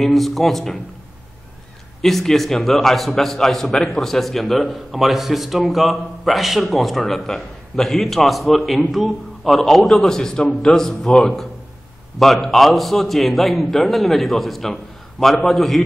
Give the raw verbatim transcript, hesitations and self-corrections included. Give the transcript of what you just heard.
Remains constant. इस case के अंदर, आइसोबैरिक प्रोसेस के अंदर हमारे सिस्टम का प्रेशर कांस्टेंट रहता है। The heat transfer into or out of the system does work but also change the internal energy of system. हमारे पास जो हीट।